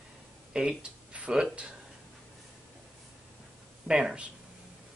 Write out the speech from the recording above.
8-foot banners.